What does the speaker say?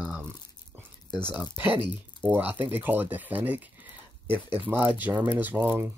Is a penny, or I think they call it the Pfennig. If my German is wrong,